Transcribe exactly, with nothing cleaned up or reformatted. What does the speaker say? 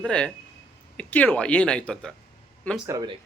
ಅಂದರೆ ಕೇಳುವ ಏನಾಯಿತು ಅಂತ. ನಮಸ್ಕಾರ ವಿನಯ್.